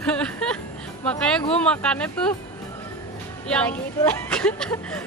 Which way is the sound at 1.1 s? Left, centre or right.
Centre.